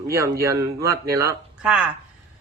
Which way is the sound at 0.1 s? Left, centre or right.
Centre.